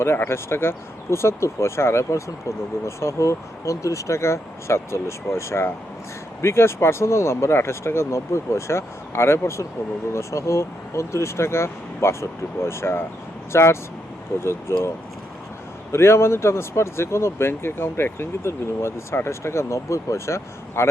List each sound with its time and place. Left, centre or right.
0.3 s speech: left
15.9 s speech: left